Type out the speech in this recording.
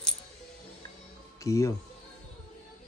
Kiiō.